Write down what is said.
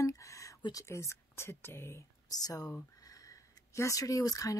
Which is today. So yesterday was kind